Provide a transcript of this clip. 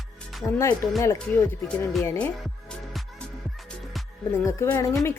നന്നായിട്ടൊന്ന് ഇളക്കി യോജിപ്പിക്കുന്നുണ്ട് ഞാൻ. അപ്പം നിങ്ങൾക്ക് വേണമെങ്കിൽ.